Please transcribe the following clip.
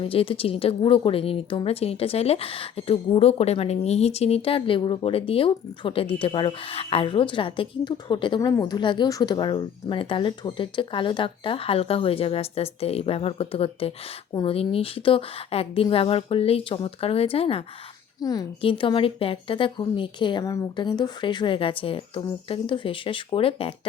যেহেতু চিনিটা গুঁড়ো করে নিইনি, তোমরা চিনিটা চাইলে একটু গুঁড়ো করে মানে মিহি চিনিটা লেবুর ওপরে দিয়েও ঠোঁটে দিতে পারো। আর রোজ রাতে কিন্তু ঠোঁটে তোমরা মধু লাগিয়েও শুতে পারো, মানে তাহলে ঠোঁটের যে কালো দাগটা হালকা হয়ে যাবে আস্তে আস্তে এই ব্যবহার করতে করতে। কোনো জিনিসই তো একদিন ব্যবহার করলেই চমৎকার হয়ে যায় না। কিন্তু আমার এই প্যাকটা দেখো মেখে আমার মুখটা কিন্তু ফ্রেশ হয়ে গেছে। তো মুখটা কিন্তু ফেস ওয়াশ করে প্যাকটা।